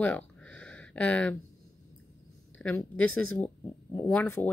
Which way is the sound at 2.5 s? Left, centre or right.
Centre.